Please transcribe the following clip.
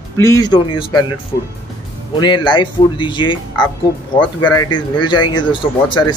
Please don't use pellet food, उन्हें live food दीजिए। आपको बहुत वैरायटीज़ मिल जाएंगे दोस्तों, बहुत सारे।